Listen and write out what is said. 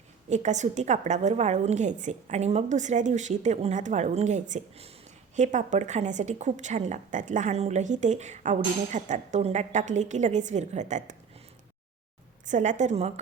एका सुती कापडावर वाळवून घ्यायचे आणि मग दुसऱ्या दिवशी ते उन्हात वाळवून घ्यायचे. हे पापड खाण्यासाठी खूप छान लागतात. लहान मुलंही ते आवडीने खातात. तोंडात टाकले की लगेच विरघळतात. चला तर मग.